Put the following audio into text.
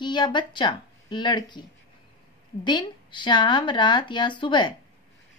या बच्चा? लड़की। दिन, शाम, रात या सुबह?